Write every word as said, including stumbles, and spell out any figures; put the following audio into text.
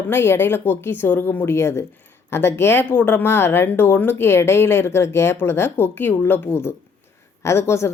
அப்படின்னா இடையில கொக்கி சொருக முடியாது. அந்த கேப் விட்றோமா, ரெண்டு ஒன்றுக்கு இடையில இருக்கிற கேப்பில் தான் கொக்கி உள்ளே போகுது. அதுக்கோசரம்.